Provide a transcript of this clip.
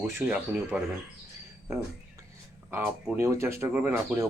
অবশ্যই আপনিও পারবেন। হ্যাঁ, আপনিও চেষ্টা করবেন, আপনিও।